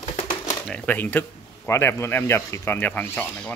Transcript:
Đấy, về hình thức quá đẹp luôn, em nhập thì toàn nhập hàng chọn này các bác.